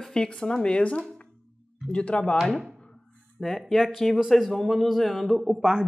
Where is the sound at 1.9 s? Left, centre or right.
Left.